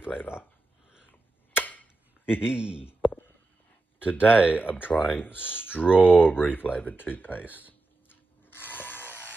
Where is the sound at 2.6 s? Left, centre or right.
Right.